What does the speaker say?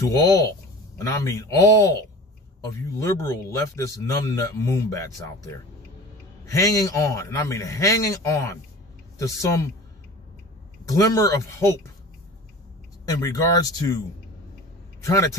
To all, and I mean all, of you liberal leftist numbnut moonbats out there, hanging on, and I mean hanging on to some glimmer of hope in regards to trying to